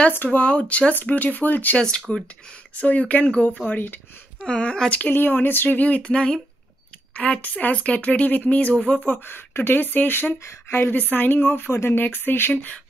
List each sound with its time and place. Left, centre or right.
0.3 s speech: left
1.8 s speech: centre
2.8 s speech: left
3.6 s speech: left
4.5 s speech: left
5.0 s speech: left
8.7 s speech: centre
9.0 s speech: left
11.7 s speech: left
12.0 s speech: left